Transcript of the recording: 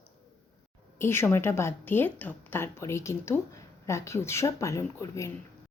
এই সময়টা বাদ দিয়ে তারপরেই কিন্তু রাখি উৎসব পালন করবেন।